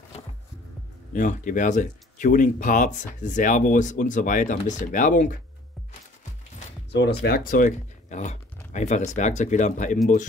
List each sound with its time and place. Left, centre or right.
1.1 s speech: left
6.9 s speech: left